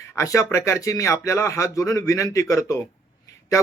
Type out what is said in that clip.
अशा प्रकारची मी आपल्याला हात जोडून विनंती करतो. त्या.